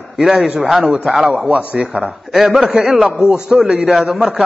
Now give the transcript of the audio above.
Ilaahay subxaanahu wa tacaala wax waa sii karaa. Ee marka in la quusto la yidhaahdo marka.